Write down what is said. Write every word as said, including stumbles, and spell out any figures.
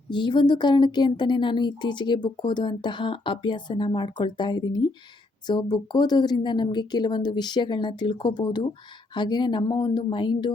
ಈ ಒಂದು ಕಾರಣಕ್ಕೆ ಅಂತಲೇ ನಾನು ಇತ್ತೀಚೆಗೆ ಬುಕ್ ಓದುವಂತಹ ಅಭ್ಯಾಸನ ಮಾಡ್ಕೊಳ್ತಾ ಇದ್ದೀನಿ. ಸೊ ಬುಕ್ ಓದೋದ್ರಿಂದ ನಮಗೆ ಕೆಲವೊಂದು ವಿಷಯಗಳನ್ನ ತಿಳ್ಕೊಬೋದು, ಹಾಗೆಯೇ ನಮ್ಮ ಒಂದು ಮೈಂಡು.